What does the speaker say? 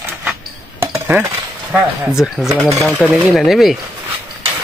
হ্যাঁ, হ্যাঁ, জোয়ানের দামটা নিবি না নিবি?